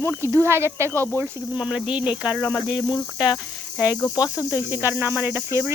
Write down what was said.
মুরগি 2000 টাকাও বলছি, কিন্তু আমরা দিই নাই, কারণ আমাদের মুরগটা পছন্দ হয়েছে, কারণ আমার এটা ফেভারিট।